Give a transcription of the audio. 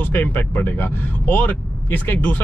उसका इम्पैक्ट पड़ेगा। और इसका एक दूसरा